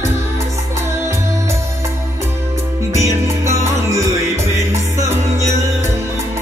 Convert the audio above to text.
Biết có người bên sông nhớ.